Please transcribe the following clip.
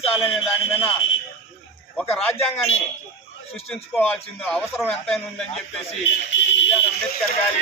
అనే దాని మీద ఒక రాజ్యాంగాన్ని సృష్టించుకోవాల్సింది అవసరం ఎంతైనా ఉందని చెప్పేసి బిఆర్ అంబేద్కర్ గారి.